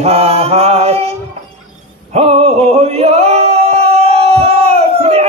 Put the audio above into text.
嗨，哦哟。